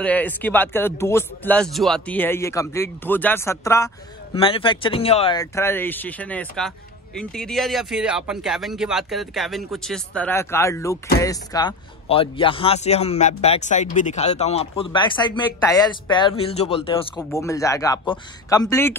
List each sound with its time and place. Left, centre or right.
0.0 s speech: centre